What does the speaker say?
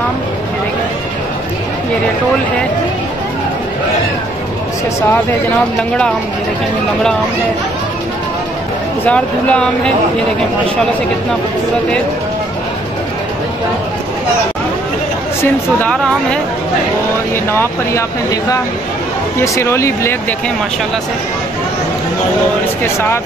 आम, ये देखें ये रेटोल है, इसके साथ है जनाब लंगड़ा आम, ये देखें ये लंगड़ा आम है। ज़ारदूला आम है, ये देखें माशाल्लाह से कितना खूबसूरत है। सिंध सुधार आम है। और ये नवाब परी आपने देखा, ये सिरोली ब्लैक देखें माशाल्लाह से। और इसके साथ।